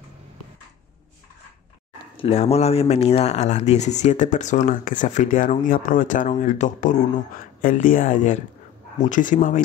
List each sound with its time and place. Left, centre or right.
2.1 s speech: left